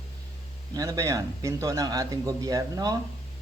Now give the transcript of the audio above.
Ano ba yan? Pinto ng ating gobyerno?